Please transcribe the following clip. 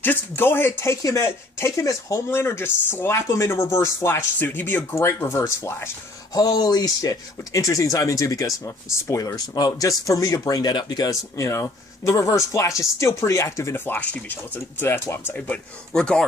Just go ahead, take him as Homelander and just slap him in a Reverse Flash suit. He'd be a great Reverse Flash. Holy shit. Interesting timing too, because, well, spoilers. Well, just for me to bring that up because, you know, the Reverse Flash is still pretty active in the Flash TV show, so that's what I'm saying. But regardless.